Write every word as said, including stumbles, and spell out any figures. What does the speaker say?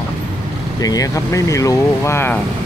อย่างเงี้ยครับไม่มีรู้ว่า